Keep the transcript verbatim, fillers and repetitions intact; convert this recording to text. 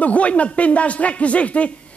Begooid met pinda's, trek gezichten.